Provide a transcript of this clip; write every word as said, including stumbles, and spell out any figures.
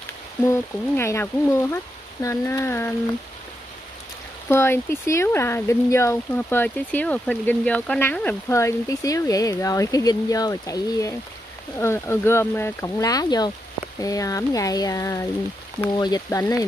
Mưa cũng ngày nào cũng mưa hết nên uh, phơi tí xíu là ginh vô, phơi tí xíu rồi phơi ginh vô, có nắng rồi phơi tí xíu vậy rồi cái ginh vô rồi chạy uh, gom cọng lá vô. Thì hôm ngày uh, mùa dịch bệnh này.